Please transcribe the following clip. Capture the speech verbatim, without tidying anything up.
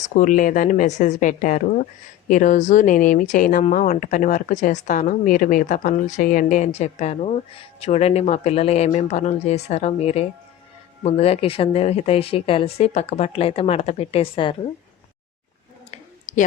School లేదని message పెట్టారు. ఈరోజు నేనేమి చేయనమ్మా, వంట పని వరకు చేస్తాను, మీరు మిగతా పనులు చేయండి అని చెప్పాను. చూడండి మా పిల్లలు ఏమేం పనులు చేశారో మీరే. ముందుగా కిషన్ దేవ్, హితైషి కలిసి పక్క బట్టలు అయితే మడత పెట్టేశారు.